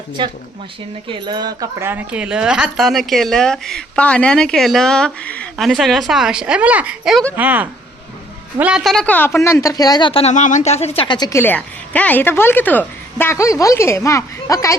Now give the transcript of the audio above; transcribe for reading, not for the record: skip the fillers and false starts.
चक मशीननं केलं, कपड्यानं केलं, हातानं केलं, पाण्यानं केलं आणि सगळं ए मला ए बघ. हां, मला आता नको, आपण नंतर फिरायला जाताना मामाने त्यासाठी चकाचक केल्या. काय इथं बोल की तू, दाखव की, बोल की मा काय.